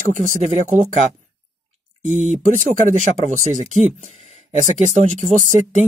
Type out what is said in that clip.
Que você deveria colocar. E por isso que eu quero deixar para vocês aqui essa questão de que você tem